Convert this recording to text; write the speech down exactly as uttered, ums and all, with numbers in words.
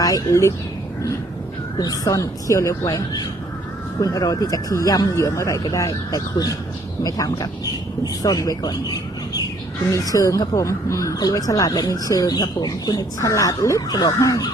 ายลึก คุณซ่อนเขี้ยวเล็บไว้ คุณรอที่จะขย้ำเหยื่อเมื่อไหร่ก็ได้ แต่คุณไม่ทำครับ คุณซ่อนไว้ก่อน คุณมีเชิงครับผม อืมเขาเรียกว่าฉลาดแบบมีเชิงครับผม คุณฉลาดลึกจะบอกให้